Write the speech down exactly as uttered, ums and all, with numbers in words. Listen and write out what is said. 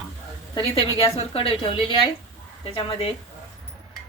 तर इथे मी गॅसवर कढई ठेवलेली आहे, त्याच्यामध्ये.